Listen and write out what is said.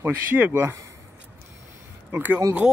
Faut le chier, quoi. Donc en gros.